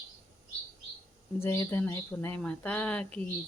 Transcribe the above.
जय धनाई पुनाई माता की.